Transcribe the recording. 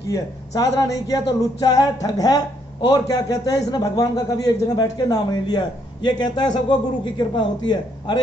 की है, साधना नहीं किया तो लुच्चा है, ठग है, और क्या कहते हैं, इसने भगवान का कभी एक जगह बैठ के नाम नहीं लिया है। ये कहता है सबको गुरु की कृपा होती है। अरे।